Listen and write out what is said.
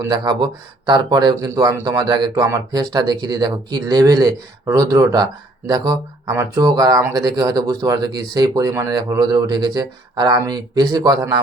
দেখাবো। তারপরেও কিন্তু আমি তোমাদের আগে একটু আমার ফেসটা দেখিয়ে দিই। দেখো কি লেভেলে রৌদ্রটা, দেখো আমার চোখ আর আমাকে দেখে হয়তো বুঝতে পারছো কি সেই পরিমাণে এখন রৌদ্র উঠে গেছে। আর আমি বেশি কথা না।